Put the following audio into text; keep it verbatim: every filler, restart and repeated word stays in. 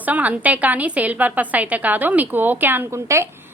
అంతేకాని sale purpose అయితే కాదు. మీకు ఓకే అనుకుంటే.